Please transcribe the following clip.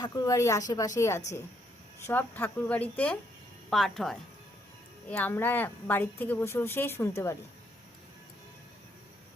ঠাকুরবাড়ি আশেপাশেই আছে, সব ঠাকুরবাড়িতে পাঠ হয়। এ আমরা বাড়ির থেকে বসে বসেই শুনতে পারি।